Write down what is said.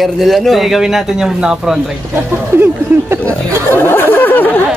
Kernel ano? Sige, gawin natin yung naka-front right ka.